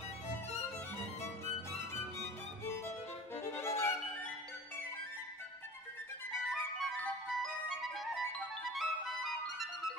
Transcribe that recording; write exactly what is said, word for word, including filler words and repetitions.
(no speech)